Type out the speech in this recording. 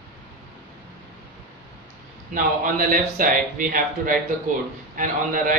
Now on the left side we have to write the code, and on the right